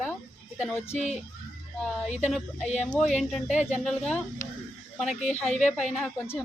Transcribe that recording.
ఇతను వచ్చి ఇతను ఏమో ఏంటంటే జనరల్గా మనకి హైవే పైన కొంచెం.